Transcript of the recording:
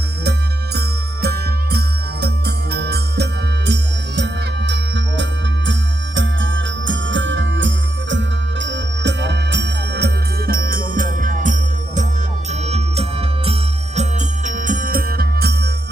(no speech)